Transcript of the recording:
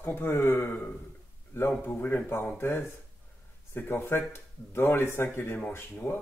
Là, on peut ouvrir une parenthèse, c'est qu'en fait, dans les 5 éléments chinois,